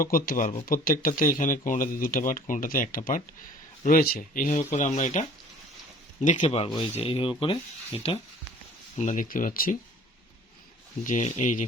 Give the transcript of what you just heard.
করতে পারবো। প্রত্যেকটাতে এখানে কোনোটাতে দুটা পার্ট, কোনোটাতে একটা পার্ট রয়েছে। এইভাবে করে আমরা এটা দেখতে পারবো। এই যে এইভাবে করে এটা আমরা দেখতে পাচ্ছি যে এই যে।